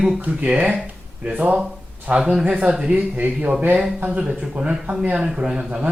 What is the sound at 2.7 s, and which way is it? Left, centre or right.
Speech, centre.